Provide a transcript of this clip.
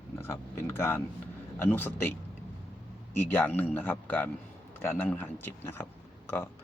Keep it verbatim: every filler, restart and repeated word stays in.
นะครับ เป็นการ อนุสติ อีกอย่างหนึ่งนะครับ การการนั่งฐานจิตนะครับ ก็